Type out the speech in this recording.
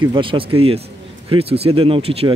Warszawskiej jest. Chrystus, jeden nauczyciel.